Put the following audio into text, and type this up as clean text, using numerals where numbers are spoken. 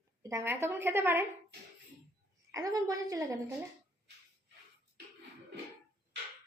দেখো এতক্ষণ খেতে পারে, এতক্ষণ বসেছিল কেন তাহলে?